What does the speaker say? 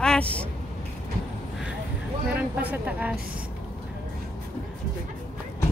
Taas. Meron pa sa taas.